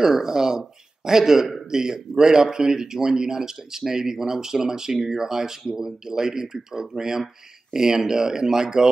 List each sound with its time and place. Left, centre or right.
0.0 s speech: centre